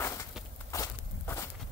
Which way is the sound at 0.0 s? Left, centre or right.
Centre.